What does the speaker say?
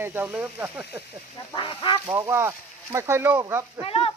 เจ้าเลิฟครับ บอกว่าไม่ค่อยโลภครับ ไม่โลภ